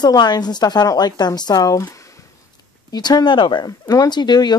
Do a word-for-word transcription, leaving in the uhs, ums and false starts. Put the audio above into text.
The lines and stuff, I don't like them, so you turn that over. And once you do, you'll